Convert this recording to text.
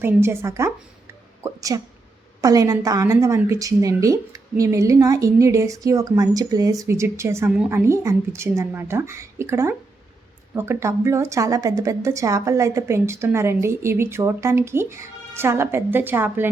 Spend చేశాక చెప్పలేనంత ఆనందం అనిపించిందండి. మేము వెళ్ళిన ఇన్ని డేస్కి ఒక మంచి ప్లేస్ విజిట్ చేసాము అని అనిపించింది అనమాట. ఇక్కడ ఒక టబ్లో చాలా పెద్ద పెద్ద చేపలు అయితే పెంచుతున్నారండి. ఇవి చూడటానికి చాలా పెద్ద చేపలు.